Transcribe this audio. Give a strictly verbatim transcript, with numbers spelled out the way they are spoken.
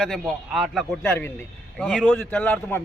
అదేమో అట్లా కొట్టినారు వీన్ని. ఈ రోజు తెల్లారుతూ మా.